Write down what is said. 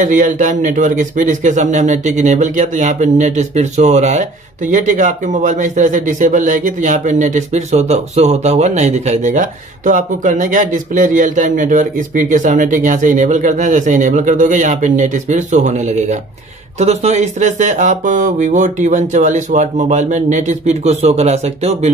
Real time network speed, इसके सामने हमने टिक इनेबल किया तो यहाँ पे net speed show हो रहा है। तो ये टिक आपके मोबाइल में इस तरह से डिसेबल रहेगी तो यहाँ पे net speed show होता हुआ नहीं दिखाई देगा। तो आपको करना क्या है, display real time network speed के सामने टिक यहाँ से इनेबल कर देना। जैसे इनेबल कर दोगे यहाँ पे net speed show होने लगेगा। तो दोस्तों इस तरह से आप Vivo T1 44 वाट मोबाइल में नेट स्पीड को शो करा सकते हो।